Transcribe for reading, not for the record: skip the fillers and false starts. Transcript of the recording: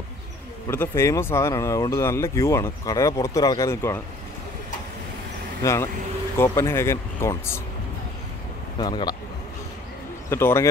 ഇവിടുത്തെ ഫേമസ് സാധനമാണ്. അതുകൊണ്ട് നല്ല ക്യൂ ആണ്. കടയുടെ പുറത്തൊരാൾക്കാർ നിൽക്കുവാണ്. ഇതാണ് കോപ്പൻഹേഗൻ കോൺസ്. ഇതാണ് കട. ഇത് ടോറങ്കൽ.